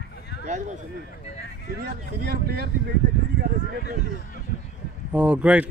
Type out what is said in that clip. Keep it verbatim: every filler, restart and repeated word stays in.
Senior senior player. Oh, great.